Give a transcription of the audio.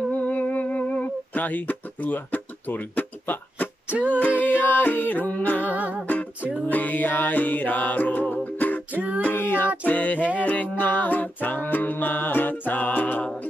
Tahi, rua, toru, wha. Tuia i runga, tuia i raro, tuia te herenga o tangata.